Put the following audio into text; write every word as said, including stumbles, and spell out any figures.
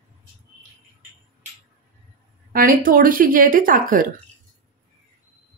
आणि थोडीशी जी आहे ती साखर.